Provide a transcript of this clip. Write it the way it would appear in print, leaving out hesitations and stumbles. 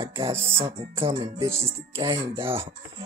I got something coming, bitch. It's the game, dog.